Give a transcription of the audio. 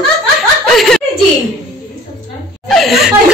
Ji.